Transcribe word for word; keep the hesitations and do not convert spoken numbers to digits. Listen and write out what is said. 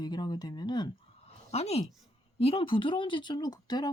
얘기를 하게 되면은, 아니, 이런 부드러운 지점도 극대라고.